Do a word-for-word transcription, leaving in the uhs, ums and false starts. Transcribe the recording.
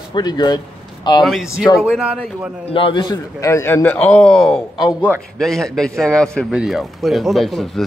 Pretty good. Um, You want me to zero so, in on it? You want to? No, this is, and, and oh, oh, look, they they sent us a video. Wait, hold up, hold up.